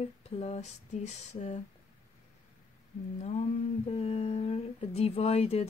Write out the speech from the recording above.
plus this number divided.